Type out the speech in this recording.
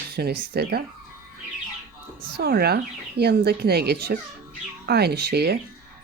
Istedim. Sonra yanındakine geçip aynı şeyi.